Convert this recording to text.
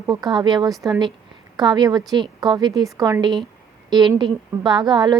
కావ్య వస్తుంది. కావ్య వచ్చి కాఫీ తీసుకోండి. ఏంటి బాగా.